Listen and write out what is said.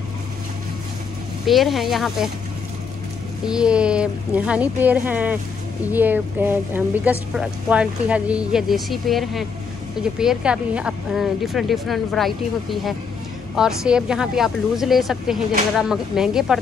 पेड़ हैं यहाँ पे, ये हनी पेड़ हैं, ये बिगेस्ट क्वालिटी है जी, ये देसी पेड़ हैं। तो ये पेड़ का भी different different variety होती है। और सेब जहाँ पे आप लूज़ ले सकते हैं, जो ज़रा महंगे पड़ते।